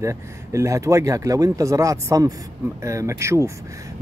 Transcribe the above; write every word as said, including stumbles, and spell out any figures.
اللي هتواجهك لو انت زرعت صنف مكشوف.